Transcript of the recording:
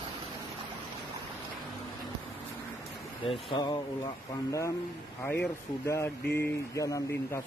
Desa Ulak Pandan, air sudah di jalan lintas.